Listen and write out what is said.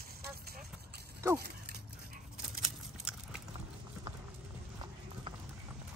Go.